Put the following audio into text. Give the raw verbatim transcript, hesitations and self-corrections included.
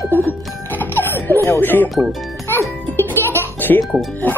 É o Chico? Chico?